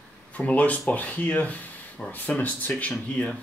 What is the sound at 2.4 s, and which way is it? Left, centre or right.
Speech, left.